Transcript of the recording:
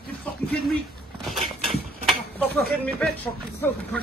You fucking kidding me? Fucking kidding me, bitch?